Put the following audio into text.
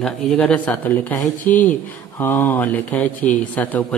ଏଇ ଜାଗାରେ 7 ଲେଖା ହେଇଛି। ହଁ, ଲେଖା ହେଇଛି। 7 ଉପରେ।